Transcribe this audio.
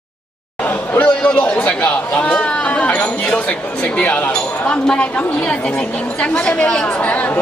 我呢個應該都好食㗎，嗱，唔好係咁意都食食啲啊，大佬。我唔係係咁意啊，直情認真。我哋要影相啊！